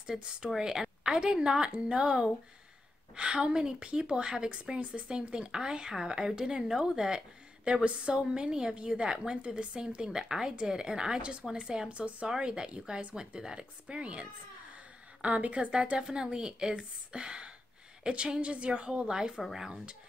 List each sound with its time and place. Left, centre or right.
0.0 s a woman's voice: centre
15.2 s a woman's voice: right; by 19.4 s centre
19.4 s speech: centre